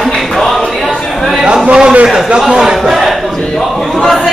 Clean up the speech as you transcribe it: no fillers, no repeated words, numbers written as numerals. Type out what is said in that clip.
Slappna av lite, slappna av lite.